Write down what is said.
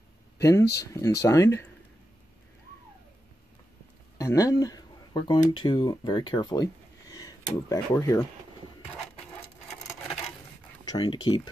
Pins inside. And then we're going to very carefully move back over here, trying to keep